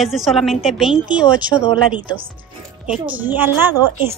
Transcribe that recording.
Es de solamente 28 dolaritos. Y aquí al lado.